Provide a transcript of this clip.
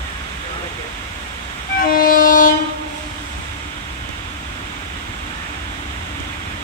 (no speech)